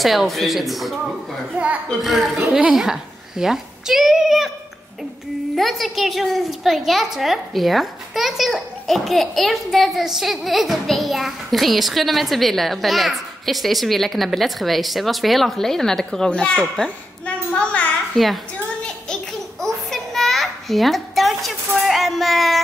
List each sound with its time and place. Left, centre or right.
0.0 s a child's voice: centre
1.6 s a child's voice: centre
1.9 s a child's voice: centre
5.6 s a child's voice: centre
18.1 s a woman's voice: centre
19.6 s a sound: centre